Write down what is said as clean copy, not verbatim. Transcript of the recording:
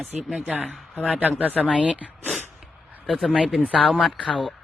50 แม่จ้า เพราะว่าตั้งแต่สมัยเป็นสาวมัดข้าว